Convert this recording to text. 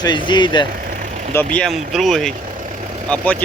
Щось зійде, доб'ємо в другий, а потім.